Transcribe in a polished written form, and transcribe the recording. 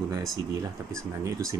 Guna LCD lah, tapi sebenarnya itu.